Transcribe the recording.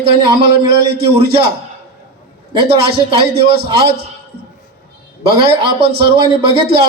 ठिकाणी आम्हाला मिळाली ती ऊर्जा, नाहीतर असे काही दिवस आज आपण सर्वांनी बघितले.